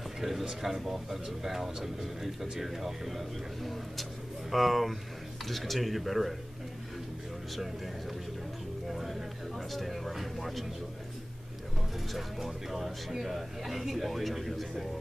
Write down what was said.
In this kind of offensive balance and the defense that you're talking about? Just continue to get better at it. You know, there's certain things that we need to improve on, not standing around and watching. You know, when Bruce has the ball in the post, the ball, Jeremy has the ball.